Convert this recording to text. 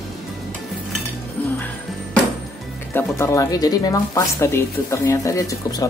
Nah, kita putar lagi. Jadi memang pas tadi itu, ternyata dia cukup